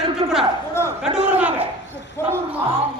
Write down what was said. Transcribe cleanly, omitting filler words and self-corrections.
இருக்கக்கூடாது. கடூரமாக. ஆமா.